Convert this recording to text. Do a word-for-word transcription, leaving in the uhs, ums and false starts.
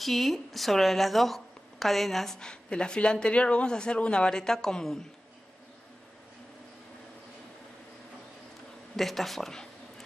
Aquí, sobre las dos cadenas de la fila anterior, vamos a hacer una vareta común. De esta forma.